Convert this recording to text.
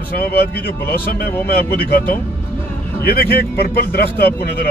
इस्लामाबाद की जो ब्लॉसम है वो मैं आपको दिखाता हूँ। ये देखिए, एक पर्पल दरख्त आपको नजर।